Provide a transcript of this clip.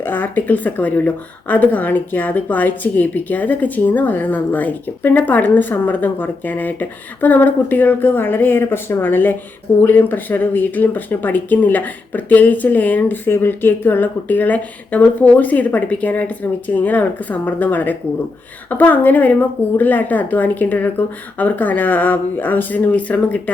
ആർട്ടിക്കിൾസൊക്കെ വരുമല്ലോ, അത് കാണിക്കുക, അത് വായിച്ച് കേൾപ്പിക്കുക, ഇതൊക്കെ ചെയ്യുന്നത് വളരെ നന്നായിരിക്കും. പിന്നെ പഠന സമ്മർദ്ദം കുറയ്ക്കാനായിട്ട്. അപ്പോൾ നമ്മുടെ കുട്ടികൾക്ക് വളരെയേറെ പ്രശ്നമാണല്ലേ, സ്കൂളിലും പ്രഷർ, വീട്ടിലും പ്രശ്നം, പഠിക്കുന്നില്ല. പ്രത്യേകിച്ച് ലേണിംഗ് ഡിസേബിലിറ്റിയൊക്കെ ഉള്ള കുട്ടികളെ നമ്മൾ ഫോഴ്സ് ചെയ്ത് പഠിപ്പിക്കാനായിട്ട് ശ്രമിച്ചു കഴിഞ്ഞാൽ അവർക്ക് സമ്മർദ്ദം വളരെ കൂടും. അപ്പോൾ അങ്ങനെ വരുമ്പോൾ കൂടുതലായിട്ട് അധ്വാനിക്കേണ്ടവർക്കും അവർക്ക് ആവശ്യത്തിന് വിശ്രമം.